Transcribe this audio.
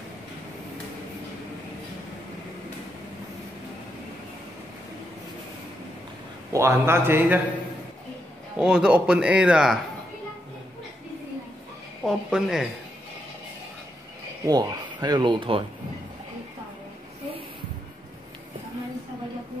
哇，很大间一下。哦，这 open air 的啊，open air。哇，还有露台。